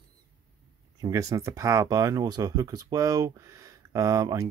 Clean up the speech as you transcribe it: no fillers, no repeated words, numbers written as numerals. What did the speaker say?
I'm guessing that's the power button, also a hook as well. I'm